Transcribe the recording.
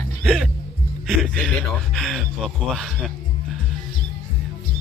เส้นเบ็ดเหรอ พ่อครัว